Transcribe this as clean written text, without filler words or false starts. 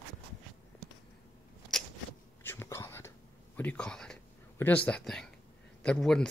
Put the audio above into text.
What you call it? What do you call it? What is that thing? That wooden